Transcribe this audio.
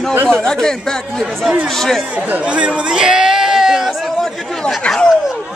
Nobody. I can't back niggas up for shit. Just hit him with a yeah. That's all I can do. Like, ow!